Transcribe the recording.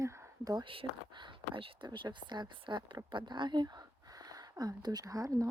Дощик, бачите, вже все-все пропадає. Дуже гарно.